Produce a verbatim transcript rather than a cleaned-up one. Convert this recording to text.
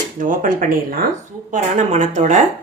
இதை ஓப்பன் பண்ணிடலாம். சூப்பரான மணத்தோட.